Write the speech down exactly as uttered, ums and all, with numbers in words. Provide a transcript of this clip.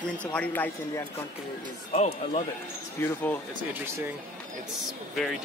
Means what you like Indian country is? Oh, I love it. It's beautiful. It's interesting. It's very.